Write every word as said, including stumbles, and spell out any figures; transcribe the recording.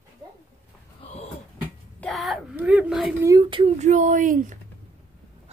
That ruined my Mewtwo drawing.